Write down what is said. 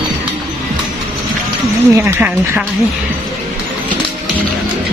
มีอาหารขาย